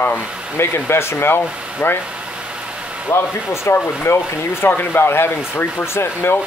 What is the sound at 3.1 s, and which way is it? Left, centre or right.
Speech, left.